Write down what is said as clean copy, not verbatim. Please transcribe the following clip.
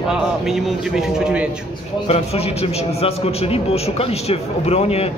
A minimum w 99. Francuzi czymś zaskoczyli, bo szukaliście w obronie.